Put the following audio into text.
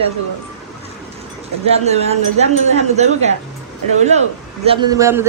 আছে। যেমনে যেমনে হেমনে যাইব কে? এটা হইলো যেমনে যেমনে।